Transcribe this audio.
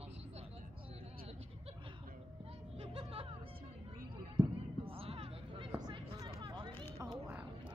Oh, wow.